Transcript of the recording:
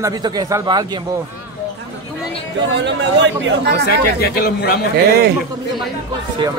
¿No has visto que salva a alguien vos? Yo solo me voy, pío. O sea que el día que los muramos. Sí, hombre.